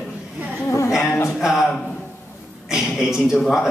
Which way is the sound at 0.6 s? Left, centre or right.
Left.